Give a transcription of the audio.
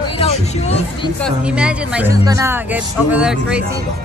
Without shoes, because imagine my shoes gonna get over there crazy.